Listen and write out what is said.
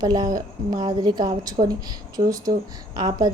మాదిరి కాచుకొని చూస్తూ ఆపద.